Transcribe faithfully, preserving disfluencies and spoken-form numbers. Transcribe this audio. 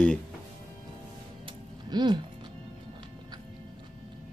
Mm.